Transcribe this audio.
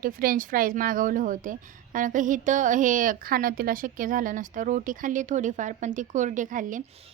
French fries मागवले होते, कारण का इथं हे खाणं तिला शक्य झालं नसतं. रोटी खाल्ली थोडीफार, पण ती कोरडी खाल्ली.